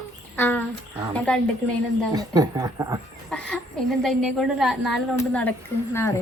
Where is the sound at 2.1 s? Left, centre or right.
Centre.